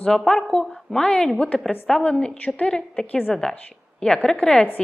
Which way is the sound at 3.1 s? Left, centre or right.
Left.